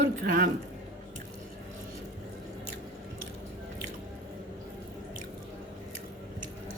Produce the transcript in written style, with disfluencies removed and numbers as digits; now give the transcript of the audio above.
ঘ্রাণ।